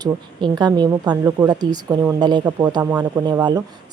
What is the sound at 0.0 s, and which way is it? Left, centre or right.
Speech, centre.